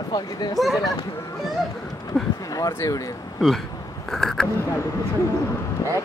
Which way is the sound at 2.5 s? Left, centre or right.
Left.